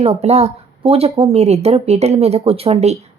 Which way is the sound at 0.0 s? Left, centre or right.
Right.